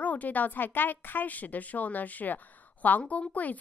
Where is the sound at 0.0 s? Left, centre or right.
Left.